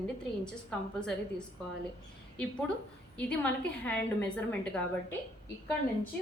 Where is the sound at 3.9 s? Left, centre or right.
Centre.